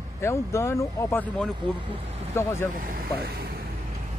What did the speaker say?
É um dano ao patrimônio público o que estão fazendo com o parque.